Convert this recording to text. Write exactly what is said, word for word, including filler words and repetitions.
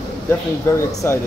Definitely very excited.